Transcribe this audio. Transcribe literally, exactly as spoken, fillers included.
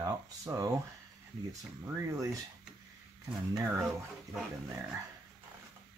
Out, so I had to get something really kind of narrow to get up in there.